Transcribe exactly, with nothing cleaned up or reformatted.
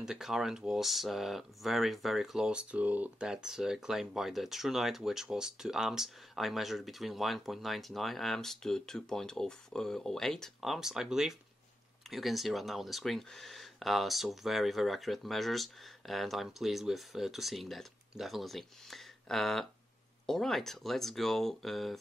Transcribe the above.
The current was uh, very, very close to that uh, claimed by the ThruNite, which was two amps. I measured between one point nine nine amps to two point oh eight amps, I believe. You can see right now on the screen. Uh, so very, very accurate measures, and I'm pleased with uh, to seeing that, definitely. Uh, all right, let's go uh,